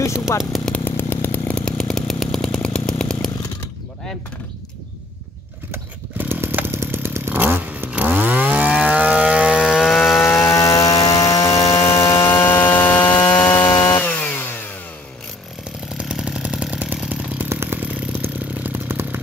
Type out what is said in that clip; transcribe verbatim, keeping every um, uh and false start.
Xung quanh. Một em.